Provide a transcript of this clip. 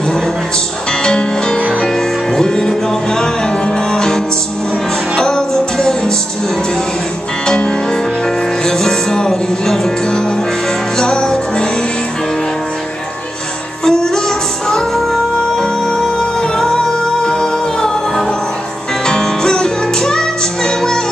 Once waited all night when I had some other place to be. Never thought you'd love a guy like me. When I fall, will you catch me when